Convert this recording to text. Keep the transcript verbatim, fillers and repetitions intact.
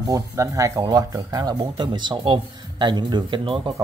Đánh hai cầu loa, trở kháng là bốn tới mười sáu ohm. Đây những đường kết nối có cầu.